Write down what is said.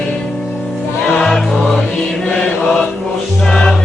Jako i my odpuszczamy.